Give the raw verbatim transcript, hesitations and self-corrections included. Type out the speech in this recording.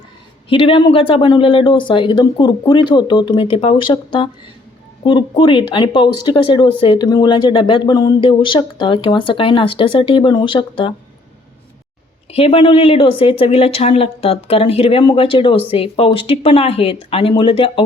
हिरव्या मुगाचा बनवलेला डोसा एकदम कुरकुरीत होतो, तुम्ही ते पाहू शकता. कुरकुरीत आणि पौष्टिक असे डोसे तुम्ही मुलांच्या डब्यात बनवून देऊ शकता किंवा सकाळी नाश्त्यासाठीही बनवू शकता. हे बनवलेले डोसे चवीला छान लागतात, कारण हिरव्या मुगाचे डोसे पौष्टिक पण आहेत आणि मुलं ते.